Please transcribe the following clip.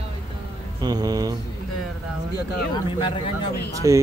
De verdad. Un día cada uno. A mí me regañó mi mamá. Sí.